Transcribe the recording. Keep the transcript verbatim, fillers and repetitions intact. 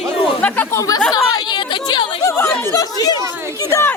На каком вы основании это делаете? Кидай!